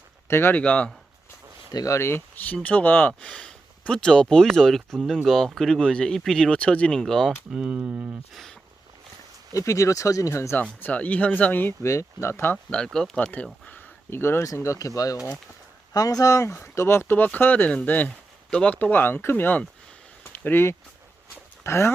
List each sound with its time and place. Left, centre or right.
0.3 s speech: left
0.5 s speech: centre
1.7 s speech: left
2.0 s speech: left; by 7.3 s centre
7.5 s speech: centre
8.3 s speech: centre
9.5 s speech: left
10.8 s speech: left
11.9 s speech: left
12.7 s speech: centre
13.3 s speech: left
14.4 s speech: left
20.2 s a sound: left
21.6 s speech: left